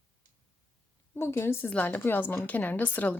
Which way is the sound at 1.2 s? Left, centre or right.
Left.